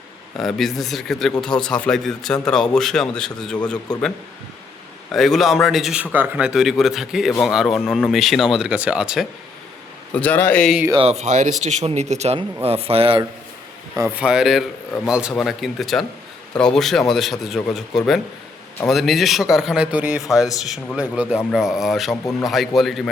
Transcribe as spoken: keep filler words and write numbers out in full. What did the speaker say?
বিজনেসের ক্ষেত্রে কোথাও সাপ্লাই দিতে চান, তারা অবশ্যই আমাদের সাথে যোগাযোগ করবেন। এগুলো আমরা নিজস্ব কারখানায় তৈরি করে থাকি এবং আরও অন্য অন্য মেশিন আমাদের কাছে আছে। তো যারা এই ফায়ার স্টেশন নিতে চান, ফায়ার ফায়ারের মাল সাবানা কিনতে চান, তারা অবশ্যই আমাদের সাথে যোগাযোগ করবেন। আমাদের নিজস্ব কারখানায় তৈরি ফায়ার স্টেশনগুলো, এগুলোতে আমরা সম্পূর্ণ হাই কোয়ালিটি।